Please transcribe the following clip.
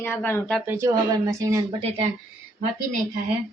આવવાનું. તો આપણે જો હવારમાં શેણા બટેટા માફી નાખ્યા હે.